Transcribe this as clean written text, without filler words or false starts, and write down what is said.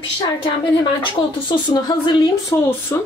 Pişerken ben hemen çikolata sosunu hazırlayayım, soğusun.